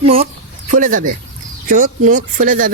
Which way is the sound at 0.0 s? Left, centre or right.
Right.